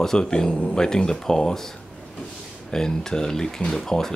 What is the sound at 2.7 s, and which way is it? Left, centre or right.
Speech, centre.